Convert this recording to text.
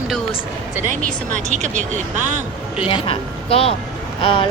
ดูจะได้มีสมาธิกับอย่างอื่นบ้าง หรือ เนี่ยค่ะ ก็